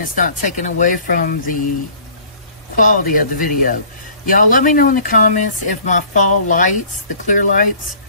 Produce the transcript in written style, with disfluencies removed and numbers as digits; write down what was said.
It's not taken away from the quality of the video. Y'all let me know in the comments if my fall lights, the clear lights,